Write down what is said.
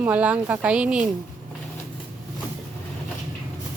Walang kakainin.